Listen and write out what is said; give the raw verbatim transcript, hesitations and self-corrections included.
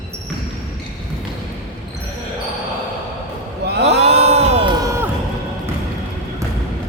와우.